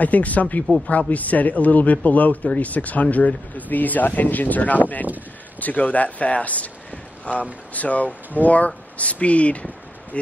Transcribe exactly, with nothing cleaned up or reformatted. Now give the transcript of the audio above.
I think some people probably set it a little bit below thirty-six hundred because these uh, engines are not meant to go that fast. Um, so more speed.